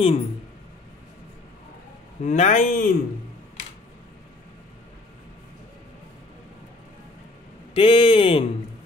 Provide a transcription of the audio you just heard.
9, 10.